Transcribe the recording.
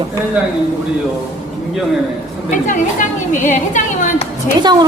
회장님 우리 김경애 선배님. 회장님이, 예, 회장님은 회장으로.